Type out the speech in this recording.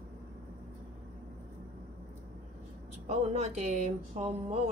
Chỉ bao nó thì hôm.